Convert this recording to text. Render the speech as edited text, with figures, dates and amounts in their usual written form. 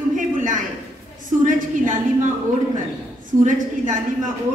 तुम्हें बुलाएं, सूरज की लालिमा ओढ़ कर, सूरज की लालिमा ओढ़।